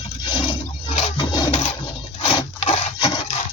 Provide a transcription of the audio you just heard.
(no speech)